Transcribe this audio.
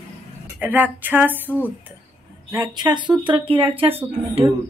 रक्षा सूत्र, रक्षा सूत्र की रक्षा सूत्र में?